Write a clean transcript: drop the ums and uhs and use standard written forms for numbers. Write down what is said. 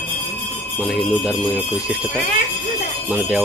మన హిందూ ధర్మం యొక్క విశిష్టత, మన దేవ.